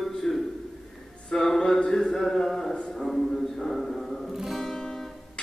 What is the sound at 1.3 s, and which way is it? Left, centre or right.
Music, centre.